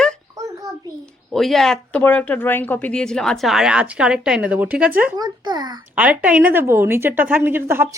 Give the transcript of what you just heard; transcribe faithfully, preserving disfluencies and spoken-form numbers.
কোন কপি? ওই যে এত বড় একটা ড্রয়িং কপি দিয়েছিলাম। আচ্ছা, আর আজকে আরেকটা এনে দেবো, ঠিক আছে? কোনটা? আরেকটা এনে দেবো, নিচেরটা থাক, নিচেরটা তো হাফ।